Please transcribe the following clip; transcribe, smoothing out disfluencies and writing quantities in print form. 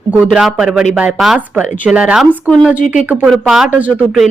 ગોધરા પરવડી બાયપાસ પર જલારામ સ્કૂલ નજીક એક પૂરપાટ જતું ટ્રેલર.